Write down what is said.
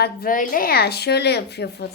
Bak böyle ya, şöyle yapıyor fotoğraf.